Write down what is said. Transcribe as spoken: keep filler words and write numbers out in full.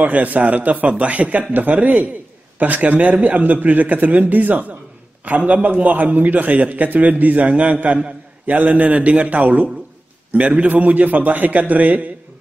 Waxee Saarata fa daxikat, dafa ree, parce que mère bi am na plus de quatre-vingt-dix ans. Xam nga mag moo xam mu ngi doxee yat quatre-vingt-dix ans ngankaan, Yàlla nee na di nga tawlu. Mère bi dafa mujjee fa daxikat, ree.